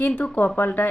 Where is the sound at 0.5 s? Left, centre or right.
Left.